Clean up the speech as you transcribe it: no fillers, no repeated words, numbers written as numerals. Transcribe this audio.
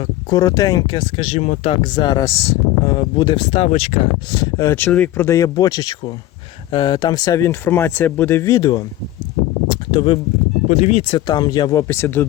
Коротеньке, скажімо так, зараз буде вставочка. Чоловік продає бочечку. Там вся інформація буде в відео. То ви подивіться, там я в описі.